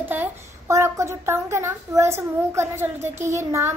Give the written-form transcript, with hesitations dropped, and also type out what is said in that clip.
है और आपका जो टंग है ना वो ऐसे मूव करना चालू होता है कि ये नाम।